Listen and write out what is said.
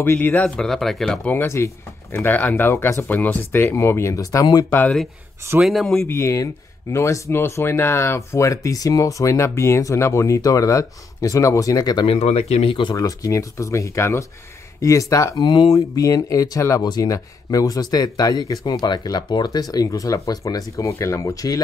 Movilidad, ¿verdad? Para que la pongas y en dado caso pues no se esté moviendo. Está muy padre, suena muy bien, no suena fuertísimo, suena bien, suena bonito, ¿verdad? Es una bocina que también ronda aquí en México sobre los 500 pesos mexicanos. Y está muy bien hecha la bocina. Me gustó este detalle que es como para que la portes o incluso la puedes poner así como que en la mochila.